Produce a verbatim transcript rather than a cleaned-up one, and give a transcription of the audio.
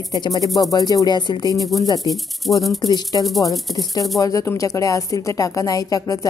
त्याच्यामध्ये बबल जेवढे असेल ते निघून जातील. वरून crystal ball, crystal ball जर तुमच्याकडे असतील तर टाका, नाही टाकलं.